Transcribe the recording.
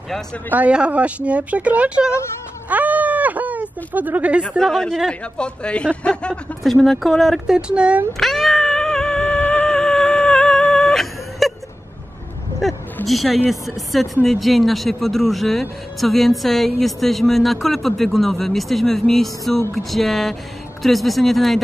A ja właśnie przekraczam. A, jestem po drugiej stronie. Ja po tej. Jesteśmy na kole arktycznym. Dzisiaj jest 100. dzień naszej podróży. Co więcej, jesteśmy na kole podbiegunowym. Jesteśmy w miejscu, które jest wysunięte.